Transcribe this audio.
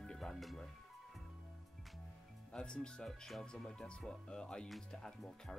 It randomly. I have some shelves on my desk what I use to add more characters.